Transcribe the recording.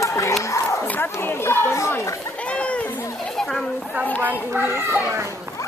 It's not him, it's demon. Someone in his mind.